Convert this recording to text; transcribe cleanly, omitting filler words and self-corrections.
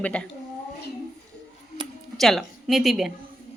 બેટા. ચલો નીતિબેન.